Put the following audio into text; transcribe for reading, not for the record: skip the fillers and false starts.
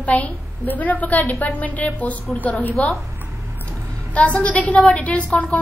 ପାଇଁ ବିଭିନ୍ନ ପ୍ରକାର ଡିପାର୍ଟମେଣ୍ଟରେ ପୋଷ୍ଟ ଗୁଡ଼ିକ ରହିବ। ତ ଆସନ୍ତୁ ଦେଖିନେବା ଡିଟେଲ୍ସ କ'ଣ କ'ଣ।